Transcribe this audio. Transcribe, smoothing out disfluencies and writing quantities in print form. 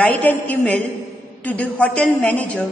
Write an email to the hotel manager.